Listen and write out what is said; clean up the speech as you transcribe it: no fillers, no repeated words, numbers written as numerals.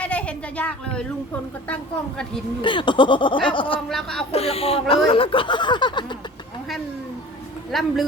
ไม่ได้เห็นจะยากเลย ลุงพลก็ตั้งกล้องกระถินอยู่ เก้ากองแล้วก็เอาคนละกองเลย เอาให้มัน ล่ำลือ